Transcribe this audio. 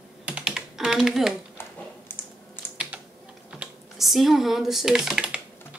Anvil. See how hard this is?